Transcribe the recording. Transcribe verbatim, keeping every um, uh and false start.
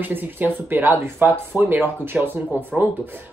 Manchester City tenha superado, de fato, foi melhor que o Chelsea no confronto.